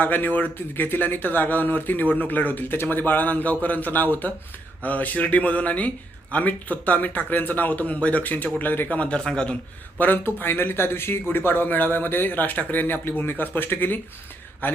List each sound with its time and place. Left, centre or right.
0.0 s a man's voice: left
10.0 s speech: left